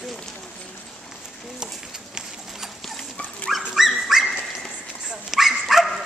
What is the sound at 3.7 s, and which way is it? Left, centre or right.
Dog, centre.